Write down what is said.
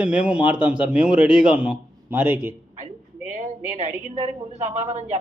మేము మారుతాం సార్, మేము రెడీగా ఉన్నాం మారేకి. అది నేను అడిగిన దానికి ముందు సమాధానం.